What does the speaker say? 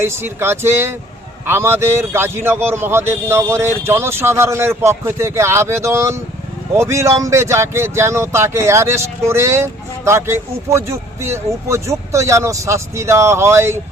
আইসির কাছে আমাদের গাজীনগর মহাদেবনগরের জনসাধারণের পক্ষ থেকে আবেদন, অবিলম্বে যেন তাকে অ্যারেস্ট করে তাকে উপযুক্ত যেন শাস্তি দেওয়া হয়।